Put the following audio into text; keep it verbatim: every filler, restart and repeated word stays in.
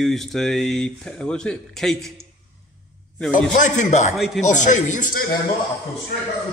Used a, what was it, cake? You know, oh, piping bag. I'll Piping bag. show you. You stay there, Mark. I'll come straight back.